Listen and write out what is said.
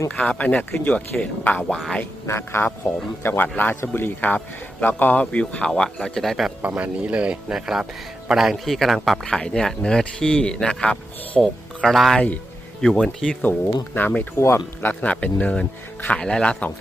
ครับอันเนี้ยขึ้นอยู่กับเขตป่าหวายนะครับผมจังหวัดราชบุรีครับ แล้วก็วิวเขาอ่ะเราจะได้แบบประมาณนี้เลยนะครับ แปลงที่กำลังปรับไถเนี่ยเนื้อที่นะครับ6ไร่อยู่บนที่สูงน้ำไม่ท่วม ลักษณะเป็นเนิน ขายไร่ละ